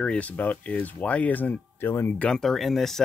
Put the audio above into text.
Curious about is why isn't Dylan Guenther in this set?